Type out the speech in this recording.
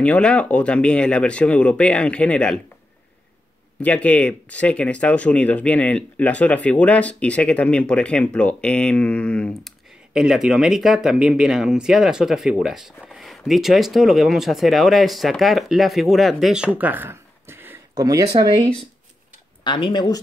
Española o también en la versión europea en general, ya que sé que en Estados Unidos vienen las otras figuras y sé que también, por ejemplo, en Latinoamérica también vienen anunciadas las otras figuras. Dicho esto, lo que vamos a hacer ahora es sacar la figura de su caja. Como ya sabéis, a mí me gusta